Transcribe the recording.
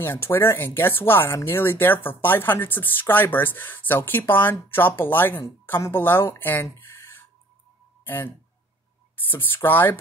Me on Twitter, and guess what? I'm nearly there for 500 subscribers. So keep on, drop a like and comment below and subscribe.